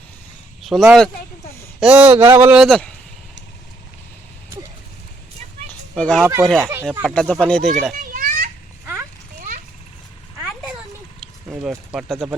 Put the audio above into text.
सोनार ए गळा बोलायला तर बघा हा पोऱ्या, हे पट्टाचं पाणी येते इकडे. हे बघ, पट्टाचं पाणी.